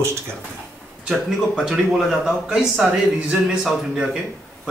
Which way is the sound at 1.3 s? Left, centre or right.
Centre.